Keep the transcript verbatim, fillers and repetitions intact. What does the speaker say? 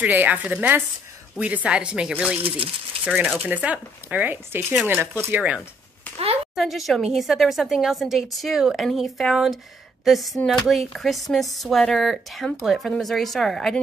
Yesterday, after the mess, we decided to make it really easy. So we're gonna open this up. All right, stay tuned. I'm gonna flip you around. Son just showed me. He said there was something else in day two, and he found the Snuggly Christmas sweater template from the Missouri Star. I didn't.